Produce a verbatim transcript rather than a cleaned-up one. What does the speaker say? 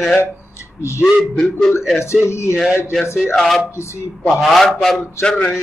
है ये बिल्कुल ऐसे ही है जैसे आप किसी पहाड़ पर चढ़ रहे।